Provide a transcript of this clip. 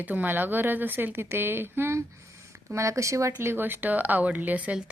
तुम्हाला गरज असेल तिथे. तुम्हाला कशी वाटली गोष्ट? आवडली असेल.